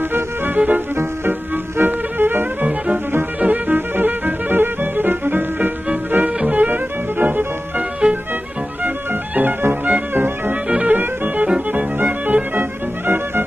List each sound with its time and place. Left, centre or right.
0.6 s music: right
1.8 s music: right
8.0 s music: centre
8.8 s music: right
10.2 s music: right